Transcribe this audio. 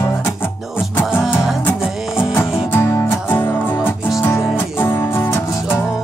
Nobody knows my name. How long I'll be staying? So.